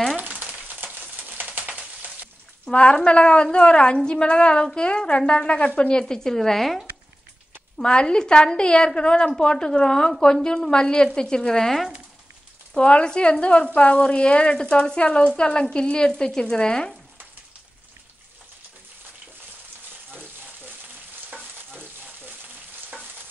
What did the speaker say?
வரமிளகாய் வந்து ஒரு 5 மிளகாய் அளவுக்கு ரெண்டாக ரெண்டாக கட் பண்ணி எடுத்து வச்சுருக்கிறேன். மல்லி தண்டு ஏற்கனவே நம்ம போட்டுக்கிறோம், கொஞ்சோண்டு மல்லி எடுத்து வச்சுருக்கிறேன். துளசி வந்து ஒரு 7-8 துளசி அளவுக்கு எல்லாம் கிள்ளி எடுத்து வச்சுருக்கிறேன்.